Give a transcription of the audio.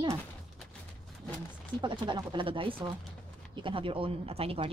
Na. Ayan. Sipag at tiyaga lang po talaga, guys. So, you can have your own tiny garden.